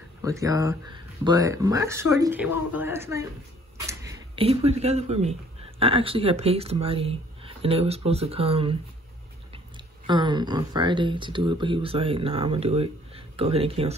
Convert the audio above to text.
With y'all. But my shorty came over last night and he put it together for me. I actually had paid somebody and they were supposed to come on Friday to do it, but he was like, nah, I'm gonna do it. Go ahead and cancel.